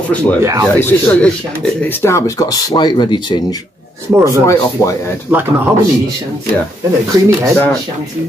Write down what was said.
For a slope. Yeah, it's dark, but it's got a slight reddy tinge. It's more of a slight off-white head. Like a mahogany. Yeah. Isn't it? Creamy head. Dark.